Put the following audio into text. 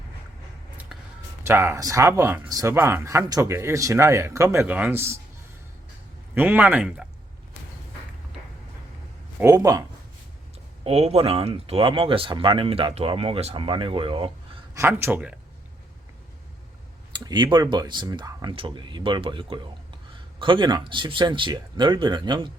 자, 4번 서반 한 촉에 1신화에 금액은 6만원입니다. 5번은 두아목의 3반입니다. 두아목의 3반이고요. 한 촉에 2벌버 있습니다. 한 촉에 2벌버 있고요. 크기는 10cm에 넓이는